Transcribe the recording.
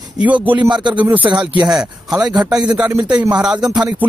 युवक गोली मारकर गंभीर रूप से घायल किया है। हालांकि घटना की जानकारी मिलते ही महाराजगंज थाने की पुलिस।